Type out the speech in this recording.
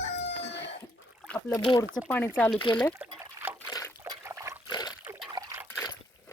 आपलं बोरचं पाणी चालू केलंय.